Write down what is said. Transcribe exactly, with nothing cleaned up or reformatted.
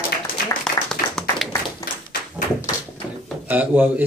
Uh, well,